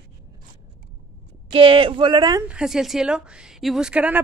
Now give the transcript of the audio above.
Que volarán hacia el cielo y buscarán a